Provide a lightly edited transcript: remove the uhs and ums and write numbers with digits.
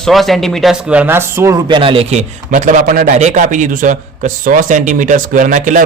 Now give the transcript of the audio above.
100 centimetre સ્ક્વેરના 16 રૂપિયાના લેખે. મતલબ આપણને ડાયરેક્ટ આપી દીધું છે કે 100 સેન્ટીમીટર સ્ક્વેરના કેટલા?